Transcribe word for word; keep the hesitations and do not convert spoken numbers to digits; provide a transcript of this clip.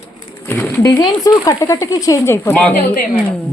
Designs కట్టకట్టకి change అయిపోతుంది. అవుతాయి madam.